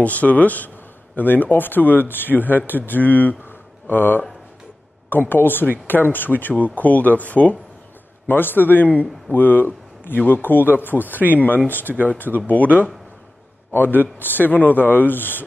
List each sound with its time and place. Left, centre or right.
0.0 s speech: left
8.3 s a man's voice: left
11.0 s a man's voice: right
11.2 s a man's voice: left